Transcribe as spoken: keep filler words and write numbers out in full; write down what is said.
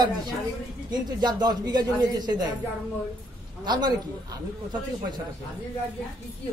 দিচ্ছে, কিন্তু যার দশ বিঘা জমি আছে সে দেয়। তার মানে কি আমি কোথা থেকে পয়সাটা পেলাম?